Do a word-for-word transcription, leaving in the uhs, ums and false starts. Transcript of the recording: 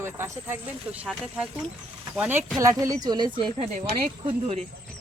সবাই পাশে থাকবেন, তো সাথে থাকুন। অনেক ঠেলাঠেলি চলেছে এখানে অনেকক্ষণ ধরে।